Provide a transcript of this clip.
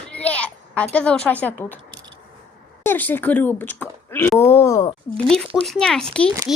А ти залишайся тут. Перша коробочка. О, дві вкусняшки.